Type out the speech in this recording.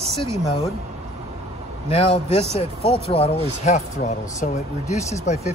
City mode. Now this at full throttle is half throttle, so it reduces by